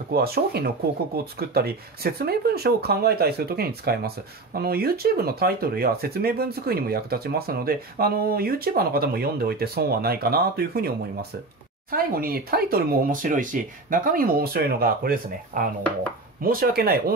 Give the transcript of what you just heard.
は商品の広告を作ったり、説明文書を考えたりするときに使えます。YouTube のタイトルや説明文作りにも役立ちますので、YouTuber の方も読んでおいて損はないかなというふうに思います。最後にタイトルも面白いし、中身も面白いのがこれですね。申し訳ない。